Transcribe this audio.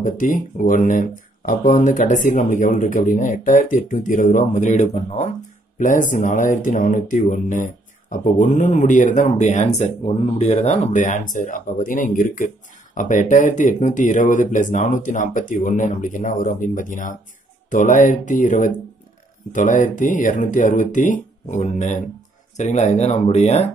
41. அப்போ வந்து கடைசியில் நம்மளுக்கு எவ்வளோ இருக்குது அப்படின்னா 8820 ரூபா முதலீடு பண்ணோம், ப்ளஸ் 4401. அப்போ ஒன்றுன்னு முடியறது தான் நம்முடைய ஆன்சர். ஒன்று முடியறது தான் நம்முடைய ஆன்சர். அப்போ பார்த்தீங்கன்னா இங்கே இருக்குது. அப்போ 8820 ப்ளஸ் 441 நம்மளுக்கு என்ன வரும் அப்படின்னு பார்த்தீங்கன்னா 920 9261. சரிங்களா? இதுதான் நம்முடைய.